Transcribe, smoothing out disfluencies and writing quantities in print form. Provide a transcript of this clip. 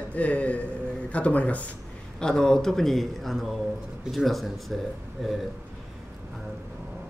かと思います。特に藤村先生、